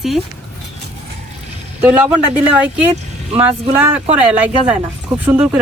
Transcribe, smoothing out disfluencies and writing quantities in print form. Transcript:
তো লবণটা দিলে হয় কি মাছগুলা করে লাগা যায় না, খুব সুন্দর করে।